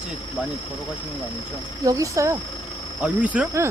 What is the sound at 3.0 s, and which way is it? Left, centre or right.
Speech, right.